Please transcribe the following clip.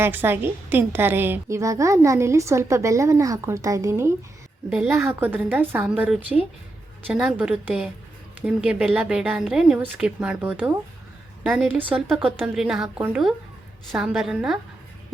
Snacks ಆಗಿ ತಿಂತಾರೆ. ಇವಾಗ ನಾನಿಲ್ಲಿ ಸ್ವಲ್ಪ ಬೆಲ್ಲವನ್ನು ಹಾಕ್ಕೊಳ್ತಾ ಇದ್ದೀನಿ. ಬೆಲ್ಲ ಹಾಕೋದ್ರಿಂದ ಸಾಂಬಾರು ರುಚಿ ಚೆನ್ನಾಗಿ ಬರುತ್ತೆ. ನಿಮಗೆ ಬೆಲ್ಲ ಬೇಡ ಅಂದರೆ ನೀವು ಸ್ಕಿಪ್ ಮಾಡ್ಬೋದು. ನಾನಿಲ್ಲಿ ಸ್ವಲ್ಪ ಕೊತ್ತಂಬರಿನ ಹಾಕ್ಕೊಂಡು ಸಾಂಬಾರನ್ನು.